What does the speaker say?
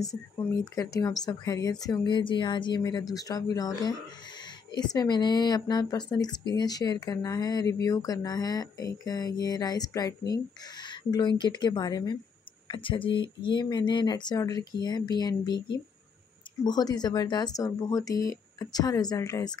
उम्मीद करती हूँ आप सब खैरियत से होंगे। जी आज ये मेरा दूसरा व्लॉग है। इसमें मैंने अपना personal experience share करना है, रिव्यू करना है एक ये rice brightening glowing kit के बारे में। अच्छा जी, ये मैंने नेट से ऑर्डर किया है B&B की। बहुत ही ज़बरदस्त और बहुत ही अच्छा रिज़ल्ट है इसका।